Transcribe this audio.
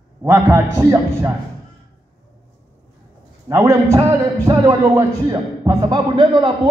Wakaachia mshale, na ule mshale waliouachia, kwa sababu neno la